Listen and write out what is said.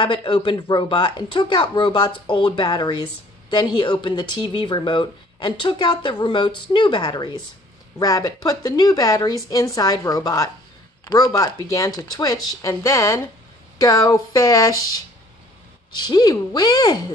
Rabbit opened Robot and took out Robot's old batteries. Then he opened the TV remote and took out the remote's new batteries. Rabbit put the new batteries inside Robot. Robot began to twitch and then, "Go fish!" Gee whiz!